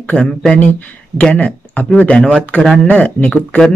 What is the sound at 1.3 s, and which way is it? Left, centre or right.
Speech, left.